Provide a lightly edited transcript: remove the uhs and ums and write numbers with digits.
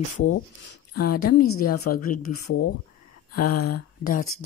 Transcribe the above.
Before, that means they have agreed before that.